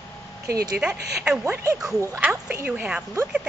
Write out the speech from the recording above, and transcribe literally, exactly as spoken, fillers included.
Can you do that? And what a cool outfit you have. Look at that.